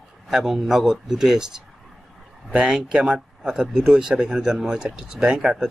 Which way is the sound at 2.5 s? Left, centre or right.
Centre.